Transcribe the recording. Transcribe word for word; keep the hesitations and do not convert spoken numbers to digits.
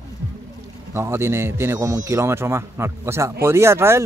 No, tiene, tiene como un kilómetro más. No, o sea, podría traerlo.